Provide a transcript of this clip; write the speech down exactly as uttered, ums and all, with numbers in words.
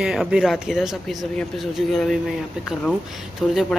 अभी रात के दस, आपके सब यहाँ पे सो चुके हैं। अभी मैं यहाँ पे कर रहा हूँ थोड़ी देर पढ़ाई।